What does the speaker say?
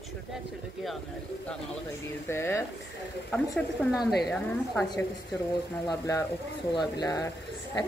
Düşürdü, əsl ögey analıq eləyirdi. Amma söhbət ondan deyil. Yəni onun xasiyyəti stervozlu ola bilər, o pis ola bilər.